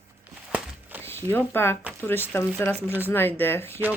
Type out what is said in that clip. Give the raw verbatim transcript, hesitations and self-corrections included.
Hioba, któryś tam zaraz może znajdę. Hioba.